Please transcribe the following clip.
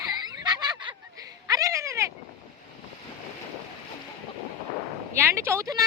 అరే రే రే రే, ఏండి చదువుతున్నా.